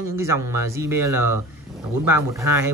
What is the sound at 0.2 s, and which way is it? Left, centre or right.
Speech, centre.